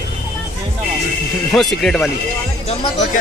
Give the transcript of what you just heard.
वो सिगरेट वाली।